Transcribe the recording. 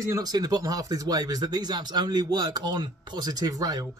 You're not seeing the bottom half of this wave is that these amps only work on positive rail.